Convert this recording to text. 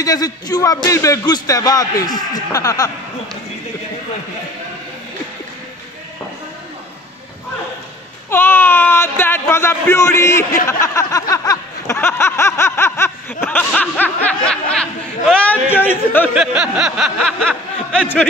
जैसे चूहा बिल में घुसता है वापस। Oh, that was a beauty!